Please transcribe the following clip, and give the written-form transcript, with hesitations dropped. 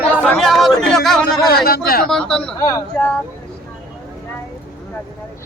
तुम्ही आवाज उठवला काय होणार नाही? तुमच्या प्रश्नांवर न्याय.